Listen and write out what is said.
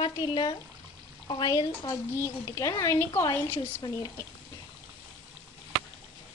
சப்பாத்தியில் oil R key ஊற்றிக்கலாம். நான் இன்றைக்கி ஆயில் சூஸ் பண்ணியிருக்கேன்.